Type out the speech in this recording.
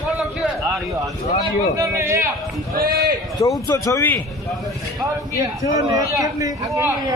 1426.